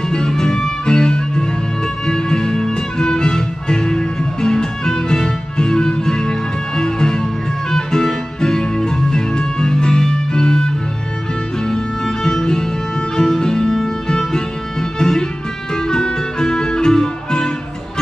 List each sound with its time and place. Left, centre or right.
0.1 s music: centre